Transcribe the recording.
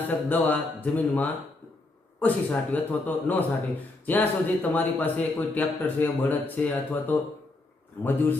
દવા જમીનમાં ઓછી છાંટવી અથવા તો ન છાંટવી. જ્યાં સુધી તમારી પાસે કોઈ ટ્રેક્ટર છે, બળદ છે અથવા તો મજૂર.